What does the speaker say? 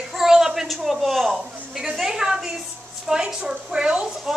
Curl up into a ball because they have these spikes or quills.